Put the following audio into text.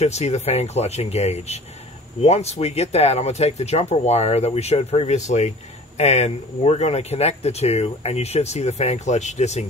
Should see the fan clutch engage. Once we get that, I'm going to take the jumper wire that we showed previously and we're going to connect the two, and you should see the fan clutch disengage.